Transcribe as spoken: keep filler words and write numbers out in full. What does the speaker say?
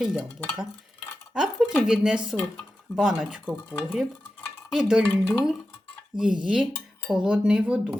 Яблука. А потім віднесу баночку в погріб і доллю її холодною водою.